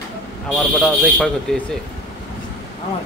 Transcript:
আমার বেটা যে ক্ষয়ক্ষতি হয়েছে। আমার।